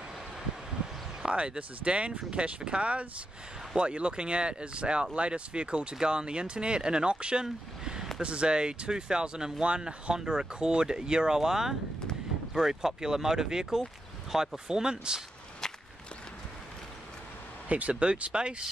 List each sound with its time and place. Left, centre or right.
1.2 s speech: right
7.4 s a sound: centre
8.2 s speech: right
17.6 s speech: right